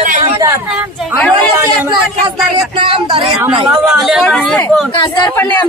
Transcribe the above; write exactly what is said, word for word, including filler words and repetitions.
आम्हाला येत नाही, खासदार येत नाही, आमदार येत नाही. खासदार पण नाही.